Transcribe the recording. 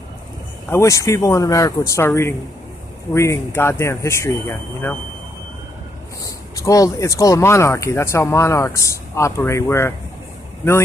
I wish people in America would start reading goddamn history again, you know? It's called a monarchy. That's how monarchs operate, where millions